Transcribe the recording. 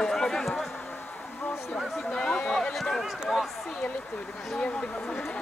Eller de skulle väl se lite hur det blev.